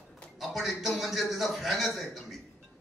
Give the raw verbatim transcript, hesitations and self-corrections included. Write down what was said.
आपण एकदम म्हणजे त्याचा फॅनच आहे एकदम मी.